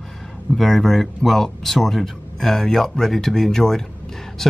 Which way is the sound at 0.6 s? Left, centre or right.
Centre.